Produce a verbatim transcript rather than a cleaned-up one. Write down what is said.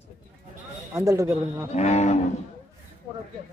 அந்தல் இருக்கிறதுங்களா?